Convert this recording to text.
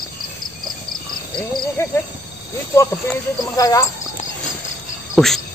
Itu ada itu teman saya. Ush.